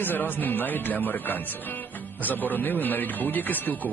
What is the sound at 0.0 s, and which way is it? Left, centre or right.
Speech, left.